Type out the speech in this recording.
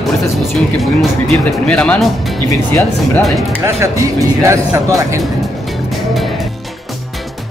Por esta situación que pudimos vivir de primera mano y felicidades en verdad, ¿eh? Gracias a ti y gracias a toda la gente.